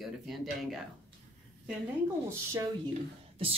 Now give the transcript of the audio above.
Go to Fandango. Fandango will show you the